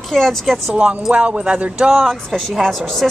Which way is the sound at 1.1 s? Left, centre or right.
Right.